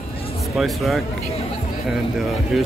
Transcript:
Spice rack, and here's